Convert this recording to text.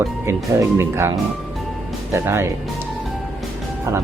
กด Enter อีกหนึ่งครั้ง จะได้